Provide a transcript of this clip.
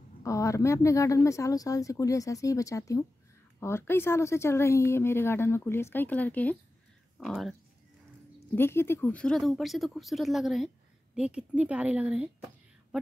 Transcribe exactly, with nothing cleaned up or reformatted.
और मैं अपने गार्डन में सालों साल से कोलियस ऐसे ही बचाती हूँ और कई सालों से चल रहे हैं ये मेरे गार्डन में कोलियस, कई कलर के हैं। और देखिए कितने खूबसूरत, ऊपर से तो खूबसूरत लग रहे हैं, देख कितने प्यारे लग रहे हैं। बट।